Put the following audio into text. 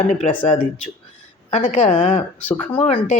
ప్రసాదించు. అనక సుఖము అంటే.